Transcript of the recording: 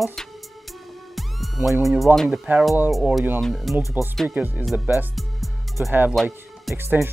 When you're running the parallel or, you know, multiple speakers, is the best to have like extension.